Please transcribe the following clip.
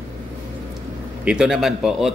Ito naman po,